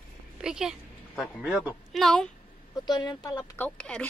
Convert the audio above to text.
Por quê? Tá com medo? Não. Eu tô olhando pra lá porque eu quero.